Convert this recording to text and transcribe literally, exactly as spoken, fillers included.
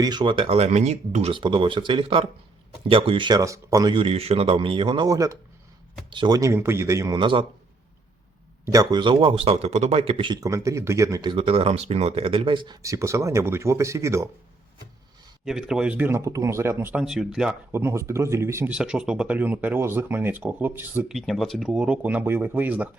Вирішувати, але мені дуже сподобався цей ліхтар. Дякую ще раз пану Юрію, що надав мені його на огляд. Сьогодні він поїде йому назад. Дякую за увагу, ставте вподобайки, пишіть коментарі, доєднуйтесь до телеграм-спільноти Edelweiss, всі посилання будуть в описі відео. Я відкриваю збір на потужну зарядну станцію для одного з підрозділів вісімдесят шостого батальйону Т Р О з Хмельницького. Хлопці з квітня двадцять другого року на бойових виїздах.